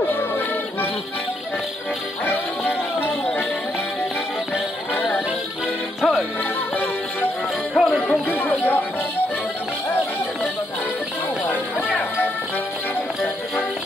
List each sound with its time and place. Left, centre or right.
2.2 s music: left
5.9 s music: centre
7.7 s music: centre
8.3 s chatter: left
11.5 s music: left